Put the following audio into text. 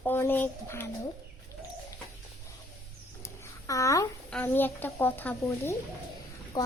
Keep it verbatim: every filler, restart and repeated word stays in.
অনেক ভালো। আর আমি একটা কথা বলি।